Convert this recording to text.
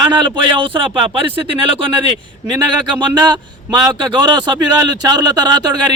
ప్రాణాలు పోయే అవసర పరిస్థితి నెలకొన్నది. నిన్నగాక మొన్న మా యొక్క గౌరవ సభ్యురాలు చారులత రాథోడ్ గారి.